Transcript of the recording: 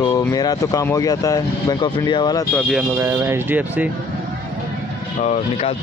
तो मेरा तो काम हो गया था बैंक ऑफ इंडिया वाला, तो अभी हम लोग आए हुए हैं HDFC और निकाल।